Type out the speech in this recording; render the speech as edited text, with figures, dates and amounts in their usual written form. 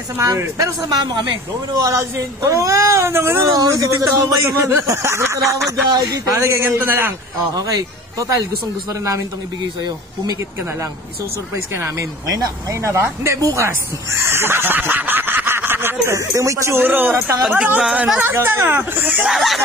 Pero samahan mo kami. Doon mo nawala si Sento. Oo nga, ano, tagumpay. Sobrang salamat, Gagi. Pare, ganito na lang. Okay, total, gustong gusto rin namin itong ibigay sa'yo. Pumikit ka na lang. Isusurprise ka namin. Ngayon na ba? Hindi, bukas. Yung may tsuro. Pantigmaan. Parang tanga.